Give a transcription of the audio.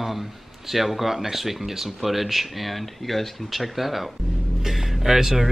So yeah, we'll go out next week and get some footage, and you guys can check that out. Alright, so I